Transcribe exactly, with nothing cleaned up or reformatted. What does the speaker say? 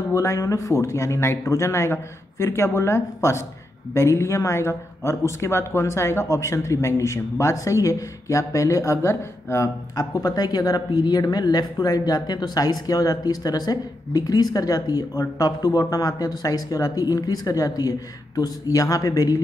बोला इन्होंने फोर्थ, यानी नाइट्रोजन आएगा। फिर क्या बोला है, फर्स्ट बेरिलियम आएगा, और उसके बाद कौन सा आएगा, option three magnesium. बात सही है कि आप पहले अगर आपको पता है कि अगर आप पीरियड में left to right जाते हैं तो साइज़ क्या हो जाती है, इस तरह से डिक्रीज कर जाती है, और top to bottom आते हैं तो साइज़ क्या हो जाती है, इंक्रीज कर जाती है। तो यहाँ पे बेरिलियम।